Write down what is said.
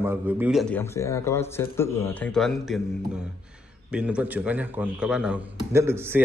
Mà gửi bưu điện thì các bác sẽ tự thanh toán tiền bên vận chuyển các nhé. Còn các bác nào nhận được xe.